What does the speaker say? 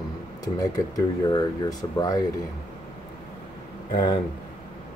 to make it through your sobriety. And